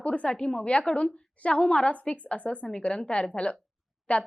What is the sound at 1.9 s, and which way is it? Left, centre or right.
A woman's voice, left.